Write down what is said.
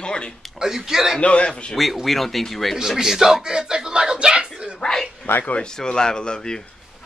Horny. Are you kidding? I know that for sure. We don't think you rape little You should be kids. stoked they had sex with Michael Jackson, right? Michael, you're still alive. I love you.